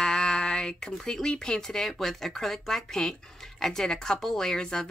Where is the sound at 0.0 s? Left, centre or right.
Centre.